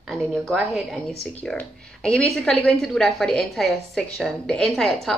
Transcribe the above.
And then you go ahead and you secure. And you're basically going to do that for the entire section, the entire top.